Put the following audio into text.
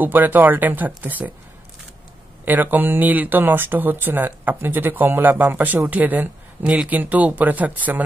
উপরে তো all time থাকতেছে, এরকম নীল তো নষ্ট হচ্ছে না। আপনি যদি কমলা বাম পাশে উঠিয়ে দেন, নীল কিন্তু উপরে থাকতেছে। মানে।